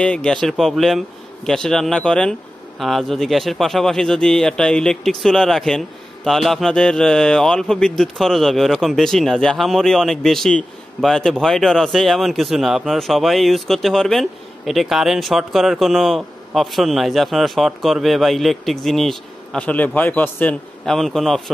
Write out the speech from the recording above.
গ্যাসের প্রবলেম, গ্যাসে রান্না করেন, আর যদি গ্যাসের পাশাপাশি যদি একটা ইলেকট্রিক চুলা রাখেন তাহলে আপনাদের অল্প বিদ্যুৎ খরচ হবে, ওরকম বেশি না যে আহামরি অনেক বেশি বা এতে ভয় ডর আছে এমন কিছু না। আপনারা সবাই ইউজ করতে পারবেন। এটা কারেন্ট শর্ট করার কোনো অপশন নাই যে আপনারা শর্ট করবে বা ইলেকট্রিক জিনিস আসলে ভয় পাচ্ছেন এমন কোনো অপশন।